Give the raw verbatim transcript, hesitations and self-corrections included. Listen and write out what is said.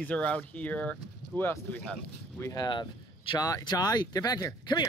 Are out here. Who else do we have? We have Chai. Chai, get back here. Come here.